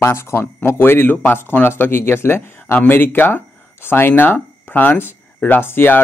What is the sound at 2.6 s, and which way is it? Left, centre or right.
Speech, left.